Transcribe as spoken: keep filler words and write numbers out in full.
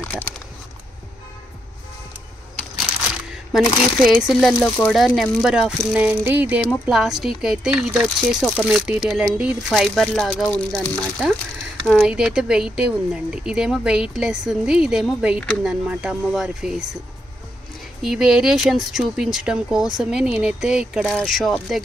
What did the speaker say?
మనకి ఫేసులలో కూడా number of ఉన్నాయండి. ఇదేమో ప్లాస్టిక్ అయితే ఇది వచ్చేసి ఒక మెటీరియల్ అండి. ఇది ఫైబర్ లాగా ఉందన్నమాట. ఇదైతే వెయిటే ఉందండి. ఇదేమో వెయిట్ లెస్ ఉంది, ఇదేమో వెయిట్ ఉందన్నమాట అమ్మవారి ఫేస్. ఈ వేరియేషన్స్ చూపించడం కోసమే నేనైతే ఇక్కడ షాప్ దగ్గర.